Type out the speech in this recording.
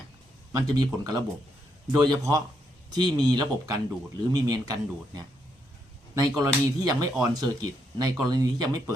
มันจะมีผลกับระบบ โดยเฉพาะที่มีระบบกันดูด หรือมี main กันดูดเนี่ย ในกรณีที่ยังไม่ on circuit ในกรณีที่ยังไม่เปิด